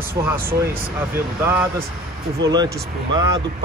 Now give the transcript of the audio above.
As forrações aveludadas, o volante espumado,